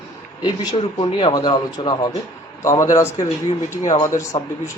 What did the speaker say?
এই বিষয়ের উপর নিয়ে আমাদের আলোচনা হবে। তো আমাদের আজকের রিভিউ মিটিংয়ে আমাদের সাব ডিভিশন।